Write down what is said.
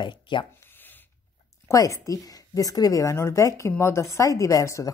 Vecchia. Questi descrivevano il vecchio in modo assai diverso da